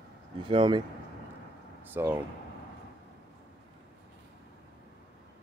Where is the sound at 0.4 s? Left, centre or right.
Right.